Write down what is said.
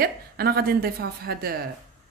أنا غادي نضيفها في هاد.